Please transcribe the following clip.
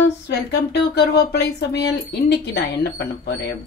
Welcome to கருவேப்பிலை சமையல். இன்னைக்கு நான் என்ன பண்ண போறேன்?